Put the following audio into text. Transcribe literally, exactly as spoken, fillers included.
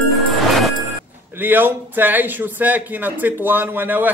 اليوم تعيش ساكنة تطوان ونواحي.